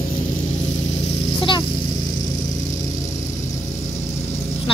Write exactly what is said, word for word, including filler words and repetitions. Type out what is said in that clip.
Sit down.